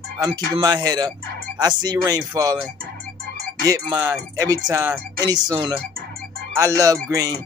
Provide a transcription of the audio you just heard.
I'm keeping my head up. I see rain falling. Get mine every time, any sooner. I love green.